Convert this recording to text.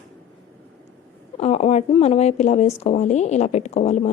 వాటిని మన వైపు ఇలా వేసుకోవాలి, ఇలా పెట్టుకోవాలి.